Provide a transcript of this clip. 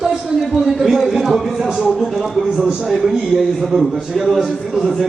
Точно не буде такої канапки. Він пообіцяв, що одну канапку він залишає мені, і я її заберу. Так що я до вас прийду за це.